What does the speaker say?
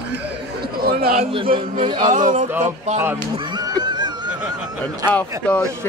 Un han se nit all op der Pann. En Aftershave.